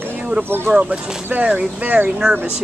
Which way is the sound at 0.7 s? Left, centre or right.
Right.